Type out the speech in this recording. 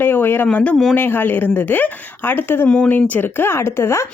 உயரம் வந்து 3.25 இருந்தது. அடுத்தது 3 இன்ச் இருக்குது. அடுத்ததாக